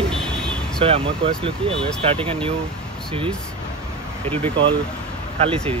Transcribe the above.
So yeah, মই কৈ আছিলোঁ কি we are starting a new series. It will be called Khali series.